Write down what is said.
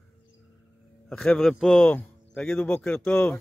החבר'ה פה, תגידו בוקר טוב.